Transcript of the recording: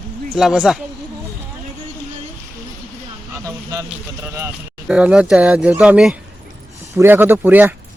चला बसा. मित्रांनो, जेवतो आम्ही, पुऱ्या खातो पुऱ्या.